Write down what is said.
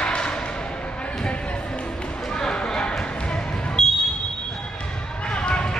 Good job, Carter.